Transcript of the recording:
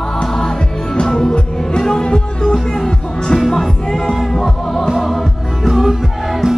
I rawngbawltuten thawk ṭhin mah se.